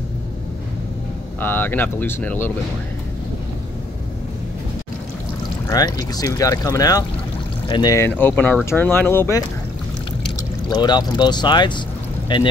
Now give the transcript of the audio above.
I'm gonna have to loosen it a little bit more. All right, you can see we got it coming out, and then open our return line a little bit, blow it out from both sides, and then